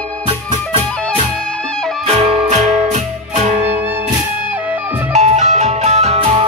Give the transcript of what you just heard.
(no speech)